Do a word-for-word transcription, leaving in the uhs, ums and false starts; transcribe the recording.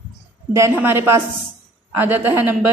Then हमारे पास आ जाता है नंबर।